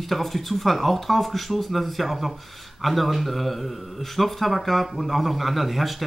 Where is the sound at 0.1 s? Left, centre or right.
Centre.